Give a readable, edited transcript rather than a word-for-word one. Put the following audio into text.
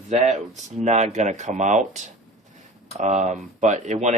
That's not going to come out, but it went